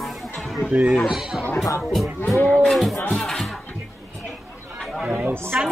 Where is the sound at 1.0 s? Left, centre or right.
Centre.